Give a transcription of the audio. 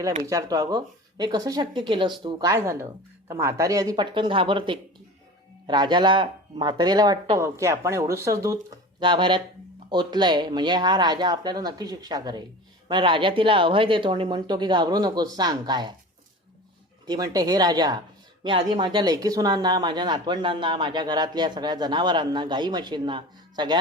विचारतो, अगं हे कसं शक्य केलंस तू, काय झालं? तर म्हातारी आधी पटकन घाबरते. राजाला, म्हातारीला वाटतं की आपण एवढंसंच दूध गाभाऱ्यात ओतलंय म्हणजे हा राजा आपल्याला नक्की शिक्षा करेल. पण राजा तिला अभय देतो आणि म्हणतो की घाबरू नकोस, सांग काय आहे. ती म्हणते, हे राजा, मी आधी माझ्या लेकीसुनांना, माझ्या नातवंडांना, माझ्या घरातल्या सगळ्या जनावरांना, गाई म्हशींना, सगळ्यांना.